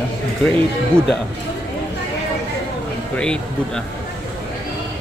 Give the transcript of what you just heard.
Great Buddha. Great Buddha.